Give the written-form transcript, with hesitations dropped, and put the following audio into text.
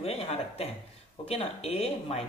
हुए यहाँ रखते हैं, ओके ना। A।